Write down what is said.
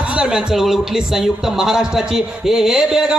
दरम्यान चळवळ उठली संयुक्त महाराष्ट्राची. हे हे बेळगाव.